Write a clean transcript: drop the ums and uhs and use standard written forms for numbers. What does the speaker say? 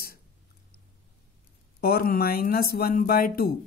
और -1/2।